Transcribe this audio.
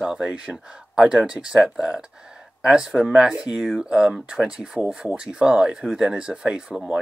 Salvation. I don't accept that. As for Matthew 24:45, who then is a faithful and wise